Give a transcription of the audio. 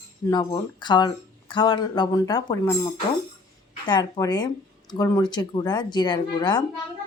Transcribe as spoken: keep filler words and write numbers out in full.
লবণ, খাওয়ার খাওয়ার লবণটা পরিমাণ মতো, তারপরে গোলমরিচের গুঁড়া, জিরার গুঁড়া।